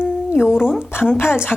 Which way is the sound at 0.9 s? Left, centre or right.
Left.